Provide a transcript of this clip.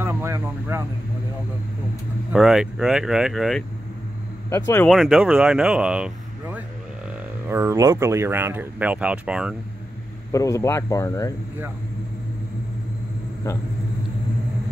Of them land on the ground anymore. They all go. Right. That's only one in Dover that I know of. Really? Or locally around here, Bale Pouch Barn. But it was a black barn, right? Yeah. Huh.